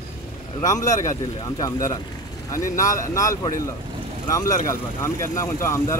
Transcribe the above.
रामलर घातिल्ले आमच्या आमदारान आनी नाल फोडिल्लो रामलर घालपाक. आमी केन्ना खंयचो आमदार.